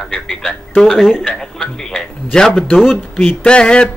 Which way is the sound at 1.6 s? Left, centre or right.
Centre.